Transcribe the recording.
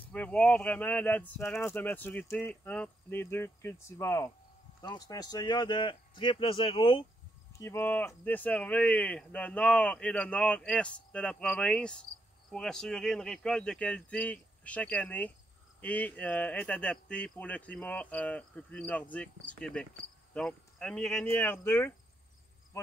Vous pouvez voir vraiment la différence de maturité entre les deux cultivars. Donc, c'est un soya de 000 qui va desservir le nord et le nord-est de la province pour assurer une récolte de qualité chaque année et être adapté pour le climat un peu plus nordique du Québec. Donc, Amirani R2 va